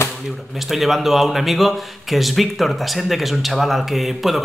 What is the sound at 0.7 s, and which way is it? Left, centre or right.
Speech, centre.